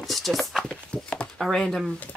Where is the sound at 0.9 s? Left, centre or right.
Left.